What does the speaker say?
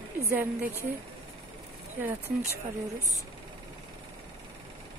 Üzerindeki jelatini çıkarıyoruz.